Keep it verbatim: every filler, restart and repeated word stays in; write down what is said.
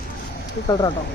കളറാട്ടോ.